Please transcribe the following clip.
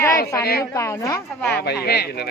ได้ฝันหรือเปล่าเนาะ ไปอีก